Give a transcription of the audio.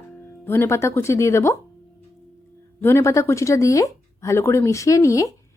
ধনে পাতা কুচি দিয়ে দেবো। ধনে পাতা কুচিটা দিয়ে ভালো করে মিশিয়ে নিয়ে।